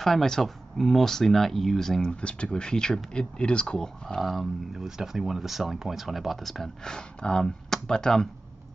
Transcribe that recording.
Find myself mostly not using this particular feature. It is cool. It was definitely one of the selling points when I bought this pen. But